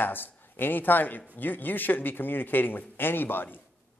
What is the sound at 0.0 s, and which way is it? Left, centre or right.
A man's voice, left.